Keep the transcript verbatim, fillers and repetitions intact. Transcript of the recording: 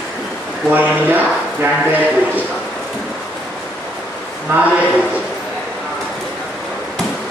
Point രണ്ട് പൂജ്യം നാല് പൂജ്യം.